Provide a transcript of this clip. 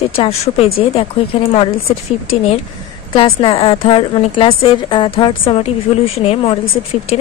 400 পেজে দেখো, এখানে মডেল সেট 15-এর ক্লাস থার্ড, মানে ক্লাসের থার্ড সামাটিভ ইভ্যালুয়েশনের মডেল সেট 15।